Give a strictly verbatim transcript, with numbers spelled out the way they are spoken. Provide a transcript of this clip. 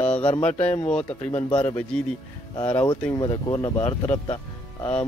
غرمه ټایم و، تقریبا باره بجې دي، راوتی یم د کور نه بهر طرف ته.